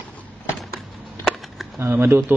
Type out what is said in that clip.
มาดูตัว